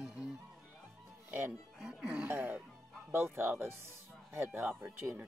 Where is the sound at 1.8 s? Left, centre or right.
Centre.